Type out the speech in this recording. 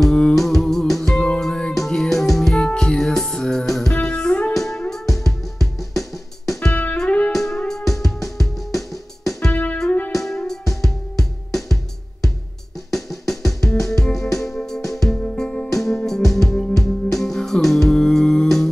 Who's gonna give me kisses? Who?